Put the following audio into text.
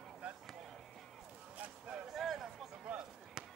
That's the rub.